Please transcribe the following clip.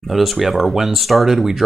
Notice we have our when started. We